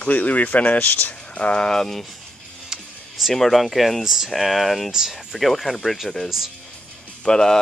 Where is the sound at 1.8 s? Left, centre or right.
Centre.